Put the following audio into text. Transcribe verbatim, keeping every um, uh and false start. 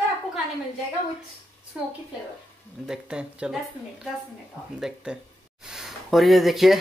आपको खाने मिल जाएगा with smoky flavour. देखते हैं, चलो दस मिनट दस मिनट और देखते हैं। और ये देखिए।